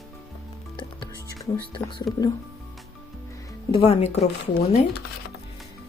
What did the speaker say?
Так, трошечки ось так зроблю. Два мікрофони.